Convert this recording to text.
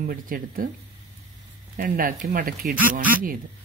പിടിച്ചെടുത്ത് രണ്ടാക്കി മടക്കിയിടുകയാണ് ചെയ്തത്.